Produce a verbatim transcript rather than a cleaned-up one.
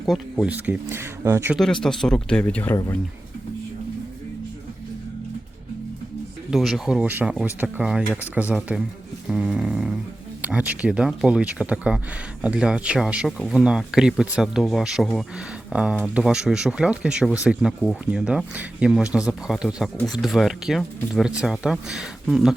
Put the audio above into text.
Код польський. чотириста сорок дев'ять гривень. Дуже хороша ось така, як сказати, гачки, да? Поличка така для чашок. Вона кріпиться до вашого, до вашої шухлядки, що висить на кухні. Да? Її можна запхати отак в дверки, в дверцята. На